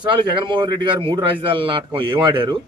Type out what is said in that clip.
జగన్మోహన్ రెడ్డి గారు మూడు రాజధానుల నాటకం ఏమాడారు?